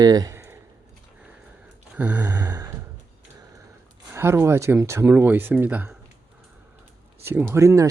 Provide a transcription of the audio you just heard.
하루가 지금 저물고 있습니다. 지금 흐린.